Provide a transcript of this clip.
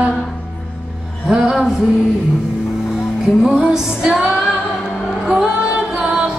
האביב כמו הסתיו כל כך.